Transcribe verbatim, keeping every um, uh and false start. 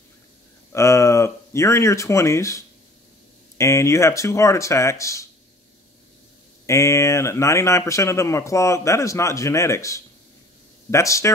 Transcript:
Uh, you're in your twenties and you have two heart attacks and ninety-nine percent of them are clogged. That is not genetics. That's steroids.